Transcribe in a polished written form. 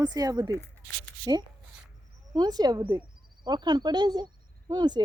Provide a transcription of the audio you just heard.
શું છે આ બધું? હે, શું છે આ બધું? ઓળખાણ પડે છે? શું છે?